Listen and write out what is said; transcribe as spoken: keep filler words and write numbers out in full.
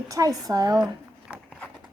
차 있어요.